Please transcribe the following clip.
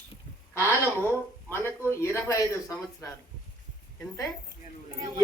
కాలము మనకు 25 సంవత్సరాలు. ఎంత?